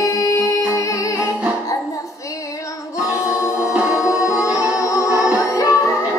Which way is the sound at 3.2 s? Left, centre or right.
Left.